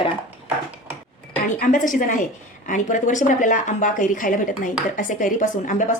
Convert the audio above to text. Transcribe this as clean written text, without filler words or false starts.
आणि आंब्याचा सीझन आहे आणि परत वर्षभर आपल्याला आंबा कैरी खायला भेटत नाही, तर असे कैरीपासून, आंब्यापासून.